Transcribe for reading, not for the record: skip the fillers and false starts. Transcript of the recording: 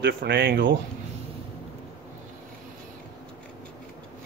Different angle.